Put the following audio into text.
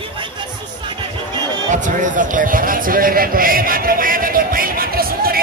बराच वेळ जातोय, बराच वेळ जातोय. मात्र वाया जातोय. बैल मात्र सुंदर.